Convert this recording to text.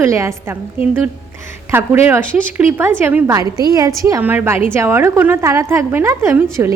চলে আসতাম, কিন্তু ঠাকুরের অশেষ কৃপা যে আমি বাড়িতেই আছি, আমার বাড়ি যাওয়ারও কোনো তাড়া থাকবে না, তো আমি চলে।